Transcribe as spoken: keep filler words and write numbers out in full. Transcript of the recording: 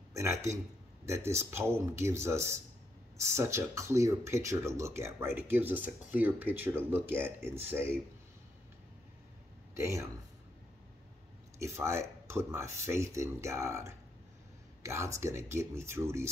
And I think that this poem gives us such a clear picture to look at, right? It gives us a clear picture to look at and say, damn, if I put my faith in God, God's gonna get me through these.